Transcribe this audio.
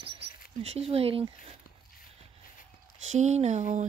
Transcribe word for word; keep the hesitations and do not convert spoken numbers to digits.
And she's waiting. She knows.